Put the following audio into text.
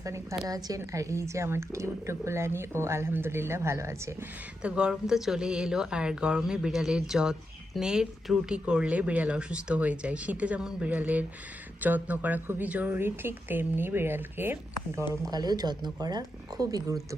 অনেক ভালো আছেন। আর এই যে আমার কিউট টোপলানি, ও আলহামদুলিল্লাহ ভালো আছে। তো গরম তো চলে এলো, আর গরমে বিড়ালের যত্নের ত্রুটি করলে বিড়াল অসুস্থ হয়ে যায়। শীতে যেমন বিড়ালের যত্ন করা খুবই জরুরি, ঠিক তেমনি বিড়ালকে গরমকালেও যত্ন করা খুবই গুরুত্বপূর্ণ।